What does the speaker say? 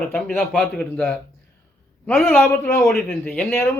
தம்பி தான் பார்த்துக்கிட்டு இருந்தார். நல்ல லாபத்தில் ஓடிட்டு இருந்துச்சு. எந்நேரமும்.